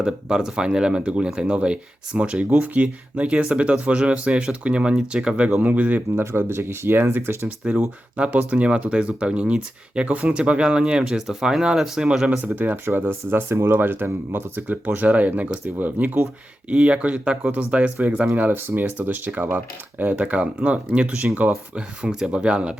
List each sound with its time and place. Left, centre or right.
0.0 s speech: centre
5.5 s speech: right
6.3 s speech: right
7.4 s speech: centre
12.5 s speech: right